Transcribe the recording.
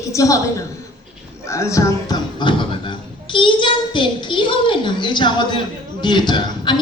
যে হবে না। জানতাম হবে না। কি জানতেন? কি হবে না? এই যে আমাদের বিয়েটা। আমি।